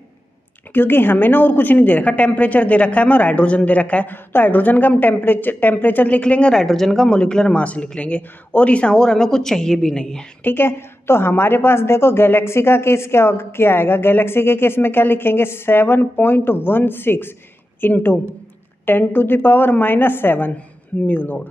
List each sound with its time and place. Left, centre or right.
0.7 s a woman's voice: left
6.2 s a man's voice: centre
10.4 s a woman's voice: left